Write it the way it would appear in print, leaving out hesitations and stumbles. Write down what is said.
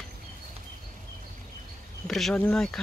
Brže od moj.